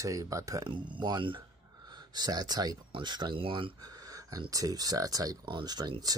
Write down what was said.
2 by putting one set of tape on string 1 and two set of tape on string 2.